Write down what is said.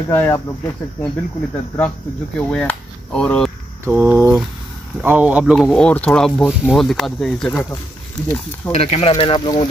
जगह है, आप लोग देख सकते हैं, बिल्कुल इधर दरख्त झुके हुए हैं। और तो आओ आप लोगों को और थोड़ा बहुत माहौल दिखा देते हैं इस जगह का। मेरा कैमरा मैन आप लोगों को।